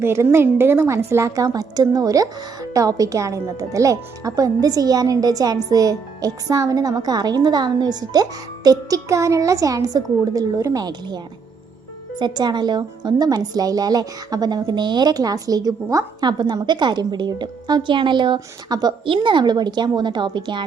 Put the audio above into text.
വരുന്നുണ്ട് എന്ന് മനസ്സിലാക്കാൻ പറ്റുന്ന ഒരു ടോപ്പിക്കാണ് ഇന്നത്തത് അല്ലേ. അപ്പോൾ എന്ത് ചെയ്യാനുണ്ട് ചാൻസ്? എക്സാമിന് നമുക്ക് അറിയുന്നതാണെന്ന് വെച്ചിട്ട് തെറ്റിക്കാനുള്ള ചാൻസ് കൂടുതലുള്ളൊരു മേഖലയാണ്. സെറ്റാണല്ലോ? ഒന്നും മനസ്സിലായില്ല അല്ലേ? അപ്പോൾ നമുക്ക് നേരെ ക്ലാസ്സിലേക്ക് പോവാം. അപ്പം നമുക്ക് കാര്യം പിടികിട്ടും. ഓക്കെ ആണല്ലോ? അപ്പോൾ ഇന്ന് നമ്മൾ പഠിക്കാൻ പോകുന്ന ടോപ്പിക്കാണ്.